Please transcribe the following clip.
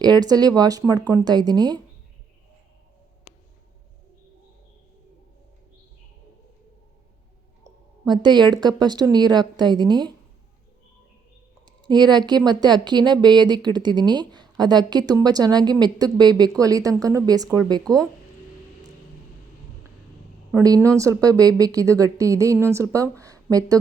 2 ಸಲ ವಾಶ್ ಮಾಡ್ಕೊತಾ ಇದ್ದೀನಿ. ಮತ್ತು 2 ಕಪ್ಪಷ್ಟು ನೀರು ಹಾಕ್ತಾಯಿದ್ದೀನಿ. ನೀರು ಹಾಕಿ ಮತ್ತು ಅಕ್ಕಿನ ಬೇಯೋದಕ್ಕೆ ಇಡ್ತಿದ್ದೀನಿ. ಅದು ಅಕ್ಕಿ ತುಂಬ ಚೆನ್ನಾಗಿ ಮೆತ್ತಗೆ ಬೇಯಬೇಕು, ಅಲ್ಲಿ ತನಕನೂ ಬೇಯಿಸ್ಕೊಳ್ಬೇಕು. ನೋಡಿ, ಇನ್ನೊಂದು ಸ್ವಲ್ಪ ಬೇಯಬೇಕಿದು ಗಟ್ಟಿ ಇದೆ, ಇನ್ನೊಂದು ಸ್ವಲ್ಪ ಮೆತ್ತಗೆ.